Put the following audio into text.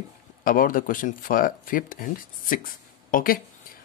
About the question 5th and 6th. Okay.